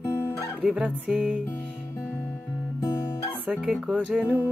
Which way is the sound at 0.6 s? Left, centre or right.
Centre.